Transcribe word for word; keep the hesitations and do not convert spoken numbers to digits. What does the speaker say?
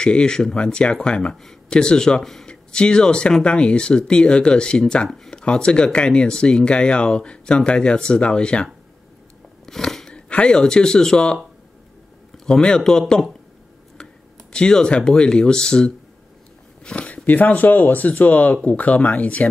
血液循环加快嘛，就是说肌肉相当于是第二个心脏。好，这个概念是应该要让大家知道一下。还有就是说，我们要多动，肌肉才不会流失。比方说，我是做骨科嘛，以前。